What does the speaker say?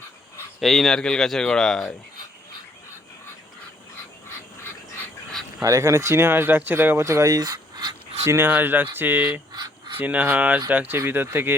এই নারকেল গাছের গোড়ায়। আর এখানে চীনে হাঁস ডাকছে, দেখা পাচ্ছ গাইস, চীনে হাঁস ডাকছে, চীনে হাঁস ডাকছে ভিতর থেকে।